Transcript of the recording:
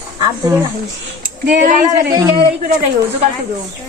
আর ধরে রাখিস। এই করে রাখিও, জোগাড় করো।